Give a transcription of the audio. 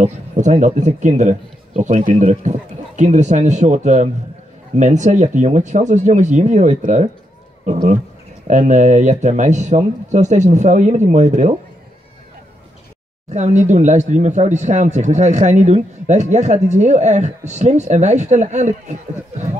Wat zijn dat? Dit zijn kinderen. Dat zijn kinderen. Kinderen zijn een soort mensen. Je hebt een jongetje van, zoals het jongetje hier met die rode trui. En je hebt er meisjes van, zoals deze mevrouw hier met die mooie bril. Dat gaan we niet doen. Luister, die mevrouw die schaamt zich. Dat ga je niet doen. Jij gaat iets heel erg slims en wijs vertellen aan de...